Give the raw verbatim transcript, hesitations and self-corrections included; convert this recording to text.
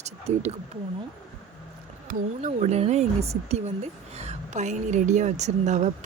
சித்தி வீட்டுக்கு போனோம். போன உடனே எங்கள் சித்தி வந்து பயணி ரெடியாக வச்சுருந்தாவ.